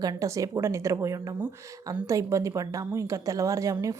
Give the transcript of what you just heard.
గంట సేపు కూడా నిద్రపోయి ఉండము, అంత ఇబ్బంది పడ్డాము. ఇంకా తెల్లవారుజామునే.